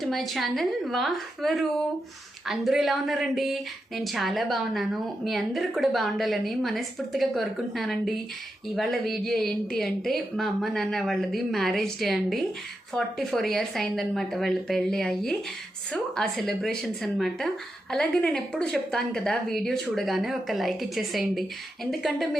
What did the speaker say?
To my channel వాహ్ వరు. అందరూ ఎలా ఉన్నారండి? నేను చాలా బాగున్నాను. మీ అందరూ కూడా బాగుండాలని మనస్ఫూర్తిగా కోరుకుంటున్నానండి. ఇవాళ వీడియో ఏంటి అంటే మా అమ్మ నాన్న వాళ్ళది మ్యారేజ్ డే అండి. 44 ఇయర్స్ అయిందనమాట వాళ్ళ పెళ్ళి అయ్యి. సో ఆ సెలబ్రేషన్స్ అనమాట. అలాగే నేను ఎప్పుడు చెప్తాను కదా, వీడియో చూడగానే ఒక లైక్ ఇచ్చేసేయండి. ఎందుకంటే మీరు